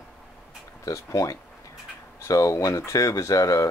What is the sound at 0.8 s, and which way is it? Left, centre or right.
Speech, left.